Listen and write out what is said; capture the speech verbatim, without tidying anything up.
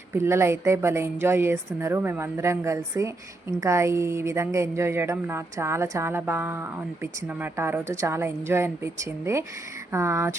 పిల్లలు అయితే భలే ఎంజాయ్ చేస్తున్నారు. మేమందరం కలిసి ఇంకా ఈ విధంగా ఎంజాయ్ చేయడం నాకు చాలా చాలా బాగా అనిపించింది అన్నమాట. ఆ రోజు చాలా ఎంజాయ్ అనిపించింది.